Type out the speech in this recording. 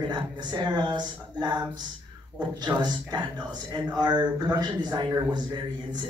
Gonna have caseras, lamps, or just candles. And our production designer was very insistent.